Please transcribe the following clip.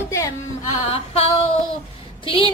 Them how clean.